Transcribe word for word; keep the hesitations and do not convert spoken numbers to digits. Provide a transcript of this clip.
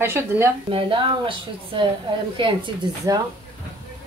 شو دنا مالا شفت كانت تدزا.